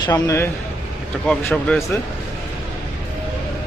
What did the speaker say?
সামনে একটা coffee shop রয়েছে।